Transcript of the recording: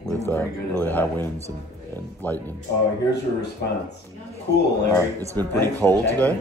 with really high winds and lightning. Oh, here's your response. Cool, Larry. It's been pretty cold today.